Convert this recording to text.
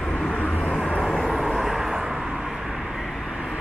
(no speech)